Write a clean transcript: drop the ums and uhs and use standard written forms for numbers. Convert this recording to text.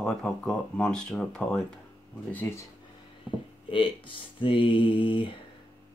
Pipe I've got, monster pipe. What is it? It's the